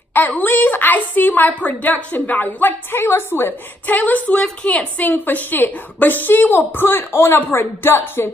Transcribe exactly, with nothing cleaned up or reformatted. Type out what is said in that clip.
At least I see my production value. Like Taylor Swift. Taylor Swift can't sing for shit, but she will put on a production.